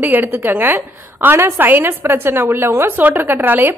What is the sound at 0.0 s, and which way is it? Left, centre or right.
A woman's voice, right.